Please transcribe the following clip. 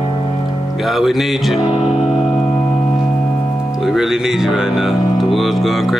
God, we need you. We really need you right now. The world's going crazy.